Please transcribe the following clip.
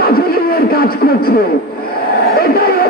Trafficking এর কাজ করছে। এটাই।